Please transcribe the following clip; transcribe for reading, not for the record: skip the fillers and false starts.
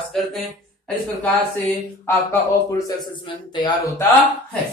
करते हैं। और इस प्रकार से आपका अपूर्ण संश्लेषण तैयार होता है।